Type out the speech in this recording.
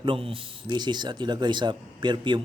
Tatlong beses at ilagay sa perfume.